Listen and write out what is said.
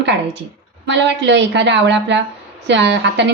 काढायचे. मला वाटलं एखादा आवळा आपला हाताने.